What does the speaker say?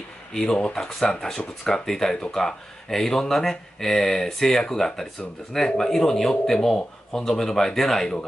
色をたくさん多色使っていたりとか、いろんなね、制約があったりするんですね。色によっても本染めの場合出ない色が。